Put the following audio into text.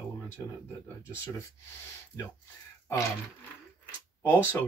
Element in it that I just sort of, no. Also,